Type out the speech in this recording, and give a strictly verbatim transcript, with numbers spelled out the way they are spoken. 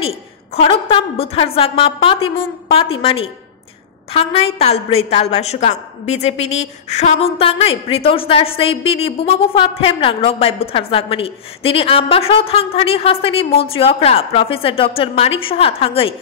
Khoroktam butharjakma patimung patimani thangnai talbrei talba swkang B J P ni samung tangnai Pritosh Das tei bini buma bupha themrang rok bai butharjakmani. Tini Ambassa thangthani hasteni montri okra Professor Doctor Manik Saha thangwi.